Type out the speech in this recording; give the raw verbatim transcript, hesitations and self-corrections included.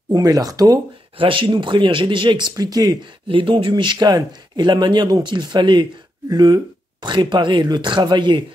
Umelarto. Rashi nous prévient, j'ai déjà expliqué les dons du Mishkan et la manière dont il fallait le préparer, le travailler.